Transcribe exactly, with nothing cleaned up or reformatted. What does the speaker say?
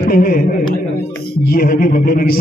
हुए ये होगी बबलू।